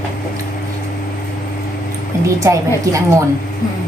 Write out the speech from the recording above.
เพิ่นดีใจเพิ่นกินองุ่น